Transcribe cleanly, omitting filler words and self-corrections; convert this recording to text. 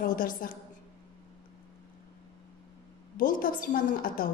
Аударсақ. Бұл тапсырманың атауы.